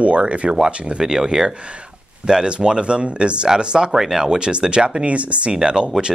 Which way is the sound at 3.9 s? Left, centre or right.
Centre.